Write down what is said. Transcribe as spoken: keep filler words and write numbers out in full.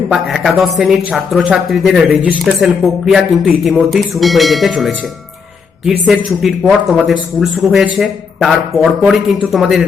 বা একাদশ শ্রেণীর ছাত্রছাত্রীদের রেজিস্ট্রেশন প্রক্রিয়া কিন্তু ইতিমধ্যেই শুরু হয়ে যেতে চলেছে। গ্রীষ্মের ছুটির পর তোমাদের স্কুল শুরু হয়েছে, তার পরপরই কিন্তু তোমাদের।